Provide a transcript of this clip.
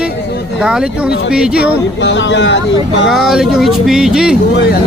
Galit yung HPG oh. Galit yung HPG.